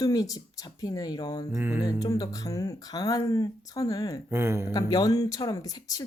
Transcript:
잡히는 이런 부분은 좀 더 강한 선을 약간 면처럼 이렇게 색칠.